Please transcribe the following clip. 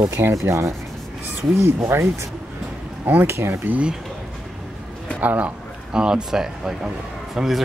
Little canopy on it. Sweet, right? I want a canopy. I don't know. I don't know what to say. Like, some of these are